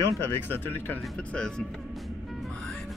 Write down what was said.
Unterwegs, natürlich kann ich die Pizza essen. Meine.